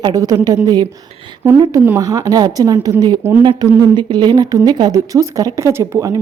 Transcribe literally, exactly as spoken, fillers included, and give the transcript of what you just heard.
అడుగుతుంటుంది. ఉన్నట్టుంది మహా అని అర్చన అంటుంది. ఉన్నట్టుంది, లేనట్టుంది కాదు, చూసి కరెక్ట్గా చెప్పు అని.